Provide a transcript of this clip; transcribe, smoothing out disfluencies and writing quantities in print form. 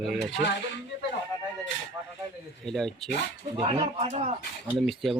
হয়ে গেছে। এটা হচ্ছে দেখুন আমাদের মিস্ত্রি এখন।